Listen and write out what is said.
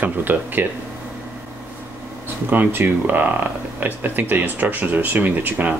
Comes with a kit. So I'm going to, I think the instructions are assuming that you're going to